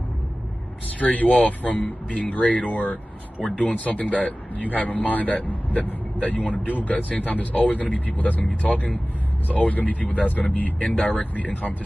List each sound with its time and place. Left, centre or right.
0.9 s speech: left